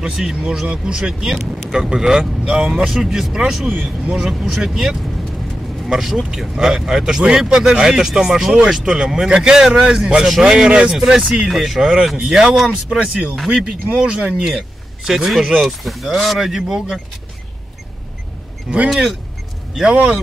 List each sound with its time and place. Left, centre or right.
0.0 s speech: centre
10.2 s speech: centre
13.5 s speech: centre
15.0 s speech: centre
19.7 s speech: centre